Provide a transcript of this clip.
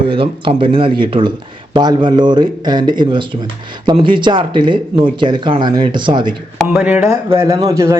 വീതം കമ്പനി നൽകിയിട്ടുള്ളത്. Balmer lorry and investment നമുക്ക് ഈ ചാർട്ടിൽ നോക്കിയാൽ കാണാനായിട്ട് സാധിക്കും. കമ്പനിയുടെ വില നോക്കി.